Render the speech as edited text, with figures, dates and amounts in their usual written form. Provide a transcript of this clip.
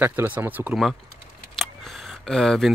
Tak tyle samo cukru ma. Więc